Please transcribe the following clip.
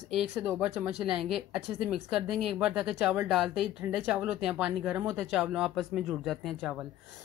1 से 2 बार चम्मच हिलाएंगे, अच्छे से मिक्स कर देंगे एक बार, ताकि चावल डालते ही ठंडे चावल होते हैं, पानी गर्म होता है, चावल आपस में जुड़ जाते हैं चावल।